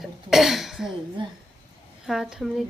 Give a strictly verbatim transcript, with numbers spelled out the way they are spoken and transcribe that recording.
जा. हा, थांबले.